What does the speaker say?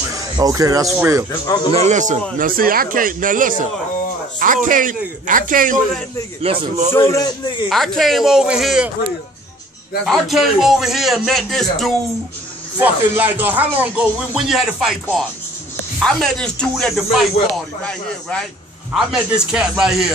Okay, that's real. Now listen. Now see, I can't. Now listen. I came. Listen. Show that nigga. I came over here. I came over here and met this dude fucking like, how long ago? When you had the fight party? I met this dude at the fight party right here, right? I met this cat right here.